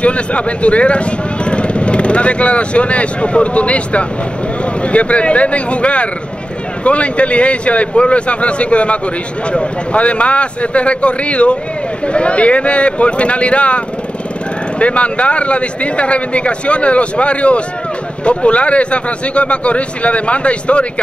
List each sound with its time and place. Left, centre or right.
0.0 s a man's voice: left